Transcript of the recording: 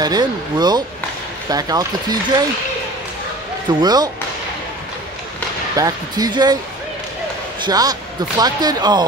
That in, Will, back out to TJ, to Will, back to TJ, shot, deflected, oh.